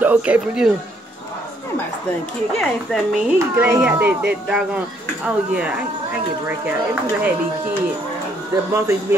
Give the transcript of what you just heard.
Okay for you. My son kid. Yeah, ain't that mean. He glad he had that doggone. Oh yeah, I get breakout. Ever since I had these kids, the bumps they be.